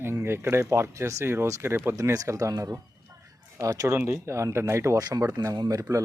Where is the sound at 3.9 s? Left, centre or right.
Right.